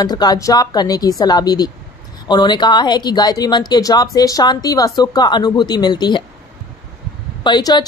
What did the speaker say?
मंत्र का जाप करने की सलाह भी दी। उन्होंने कहा है कि गायत्री मंत्र के जाप से शांति व सुख का अनुभूति मिलती है। परिचय।